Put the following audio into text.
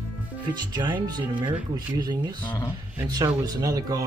Fitzjames in America was using this, and so was another guy.